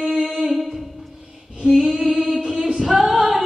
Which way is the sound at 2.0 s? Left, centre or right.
Centre.